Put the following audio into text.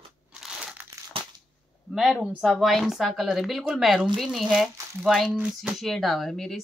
Maroon सा wine सा colour है, बिल्कुल मैरून भी नहीं है, वाइन सी शेड आवा है मेरे।